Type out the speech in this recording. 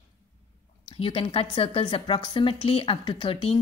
You can cut circles approximately up to 13